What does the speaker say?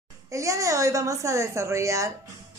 El día de hoy vamos a desarrollar